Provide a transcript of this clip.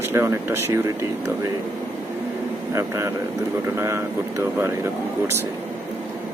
আসলে অনেকটা সিউরিটি, তবে আপনার দুর্ঘটনা ঘটতেও পারে, এরকম ঘটছে।